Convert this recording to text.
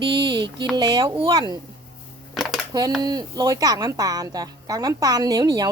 ดีกินแล้วอ้วน เพิ่นโรยกากน้ำตาลจ้ะกากน้ำตาลเหนียวเหนียว